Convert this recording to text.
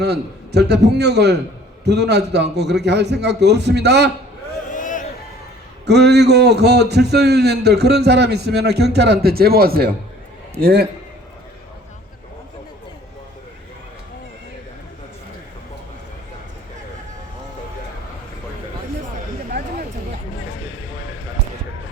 절대 폭력을 두둔하지도 않고 그렇게 할 생각도 없습니다. 그리고 그 질서유지인들 그런 사람 있으면 경찰한테 제보하세요. 예. 이제 마지막 저거.